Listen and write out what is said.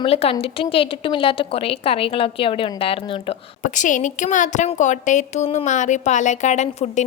നമ്മൾ കണ്ടിട്ടും കേട്ടിട്ടുമില്ലാത്ത കുറേ കറികളൊക്കെ അവിടെ ഉണ്ടായിരുന്നു കേട്ടോ. പക്ഷേ എനിക്ക് മാത്രം കോട്ടയത്തു നിന്ന് മാറി പാലക്കാടൻ ഫുഡിന്റെ.